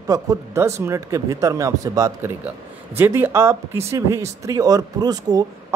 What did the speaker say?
ब खुद 10 मिनट के भीतर में आपसे बात करेगा। यदि आप किसी भी स्त्री और पुरुष को।